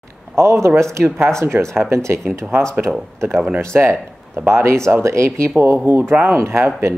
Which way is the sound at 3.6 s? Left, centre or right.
Right.